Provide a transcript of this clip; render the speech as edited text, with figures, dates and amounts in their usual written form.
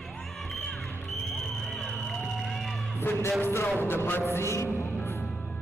Fil-next round, Mazzi.